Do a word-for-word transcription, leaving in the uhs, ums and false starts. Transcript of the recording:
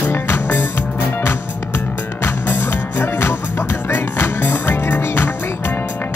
Tell these motherfuckers they ain't see, don't make enemies with me.